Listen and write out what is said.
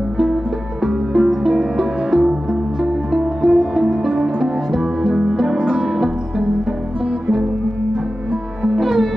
(no speech)